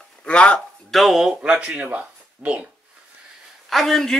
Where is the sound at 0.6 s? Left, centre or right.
Centre.